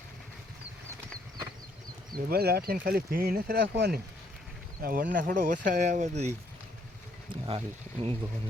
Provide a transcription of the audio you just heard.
Double લાઠીને ખાલી ભીં નથી રાખવાની. આ વનના થોડો વસાય આવે તો ઈ. હા.